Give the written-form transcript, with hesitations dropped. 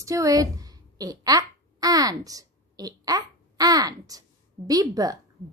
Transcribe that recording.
To it. A, ant, A, ant. B, B.